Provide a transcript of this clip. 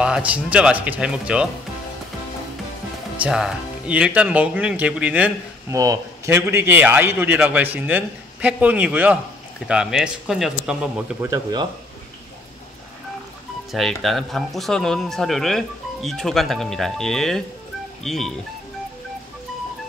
와, 진짜 맛있게 잘 먹죠. 자, 일단 먹는 개구리는 뭐 개구리계의 아이돌이라고 할 수 있는 패꽁이고요. 그 다음에 수컷 녀석도 한번 먹여보자고요. 자, 일단은 반 부숴놓은 사료를 2초간 담급니다. 1, 2.